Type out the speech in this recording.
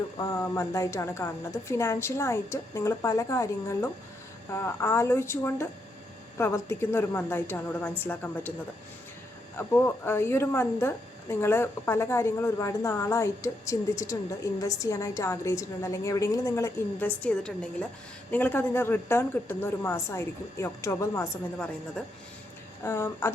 മന്തായിട്ടാണ് കാണുന്നത്. ഫിനാൻഷ്യലായിട്ട് നിങ്ങൾ പല കാര്യങ്ങളിലും ആലോചിച്ചുകൊണ്ട് പ്രവർത്തിക്കുന്ന ഒരു മന്തായിട്ടാണ് ഇവിടെ മനസ്സിലാക്കാൻ പറ്റുന്നത്. അപ്പോൾ ഈ ഒരു മന്ത് നിങ്ങൾ പല കാര്യങ്ങളും ഒരുപാട് നാളായിട്ട് ചിന്തിച്ചിട്ടുണ്ട്, ഇൻവെസ്റ്റ് ചെയ്യാനായിട്ട് ആഗ്രഹിച്ചിട്ടുണ്ട്, അല്ലെങ്കിൽ എവിടെയെങ്കിലും നിങ്ങൾ ഇൻവെസ്റ്റ് ചെയ്തിട്ടുണ്ടെങ്കിൽ നിങ്ങൾക്കതിന്റെ റിട്ടേൺ കിട്ടുന്ന ഒരു മാസമായിരിക്കും ഈ ഒക്ടോബർ മാസം എന്ന് പറയുന്നത്.